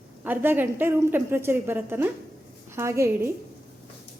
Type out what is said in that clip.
ಅರ್ಧ ಗಂಟೆ ರೂಮ್ ಟೆಂಪ್ರೇಚರಿಗೆ ಬರತ್ತನ ಹಾಗೆ ಇಡಿ.